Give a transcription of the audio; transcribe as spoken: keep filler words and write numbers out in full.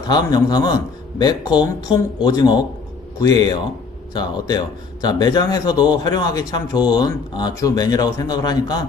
다음 영상은 매콤 통 오징어 구이예요. 자, 어때요? 자, 매장에서도 활용하기 참 좋은 아, 주 메뉴라고 생각을 하니까.